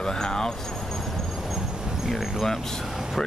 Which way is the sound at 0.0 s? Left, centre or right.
Centre.